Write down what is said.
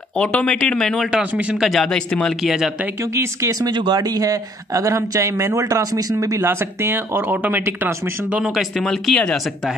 Automated manual transmission का ज़्यादा इस्तेमाल किया जाता है, क्योंकि इस केस में जो गाड़ी है अगर हम चाहें मैनुअल ट्रांसमिशन में भी ला सकते हैं और ऑटोमेटिक ट्रांसमिशन दोनों का इस्तेमाल किया जा सकता है।